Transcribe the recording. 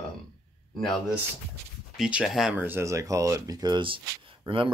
Now this beach of hammers, as I call it, because remember